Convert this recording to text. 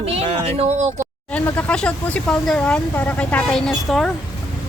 Ginoo ko. Ayan, magkakashout po si Founder Ann para kay Tatay Nestor.